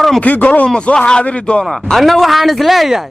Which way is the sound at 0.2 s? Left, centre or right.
Left.